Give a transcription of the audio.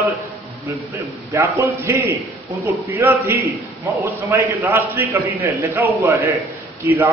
व्याकुल थी, उनको पीड़ा थी। उस समय के राष्ट्रीय कवि ने लिखा हुआ है कि।